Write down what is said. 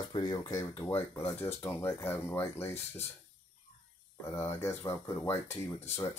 That's pretty okay with the white, but I just don't like having white laces. But I guess if I put a white tee with the sweat.